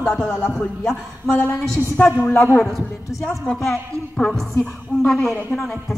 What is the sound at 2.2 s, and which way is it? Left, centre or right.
Speech, left.